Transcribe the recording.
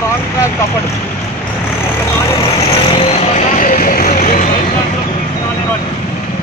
Wrong track తప్పదు.